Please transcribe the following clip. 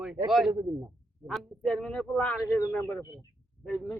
একটা লেচু দিন না। আমি চেয়ারম্যানের পোলা আর মেম্বারের পোলা।